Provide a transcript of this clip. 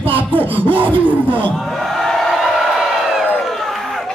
पापको हो।